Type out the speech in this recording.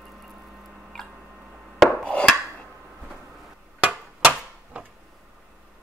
(no speech)